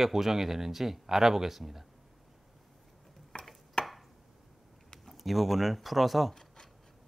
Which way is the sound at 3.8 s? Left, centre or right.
Left.